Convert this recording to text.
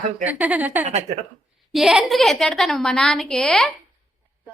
ఎందుకు తిడతాను మా నాన్నకి?